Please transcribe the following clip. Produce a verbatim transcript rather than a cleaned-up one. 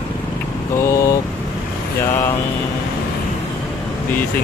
Untuk yang di sini.